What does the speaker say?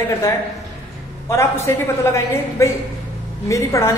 करता है और आप उससे भी पता लगाएंगे कि भाई मेरी पढ़ाने।